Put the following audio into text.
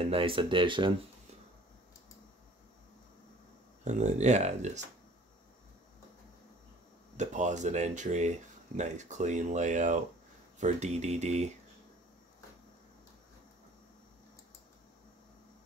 A nice addition. And then, yeah, just deposit entry, nice clean layout for DDD.